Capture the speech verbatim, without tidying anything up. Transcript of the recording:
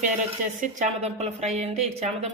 పేరు వచ్చేసి చామదుంపల ఫ్రై అండి. ఈ చామదుంప.